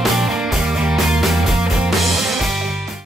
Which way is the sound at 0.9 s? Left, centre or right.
Centre.